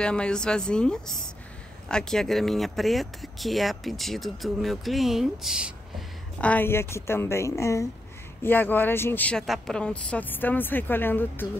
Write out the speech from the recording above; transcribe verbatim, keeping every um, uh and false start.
Grama e os vasinhos. Aqui a graminha preta, que é a pedido do meu cliente. Aí aqui também, né? E agora a gente já tá pronto, só estamos recolhendo tudo.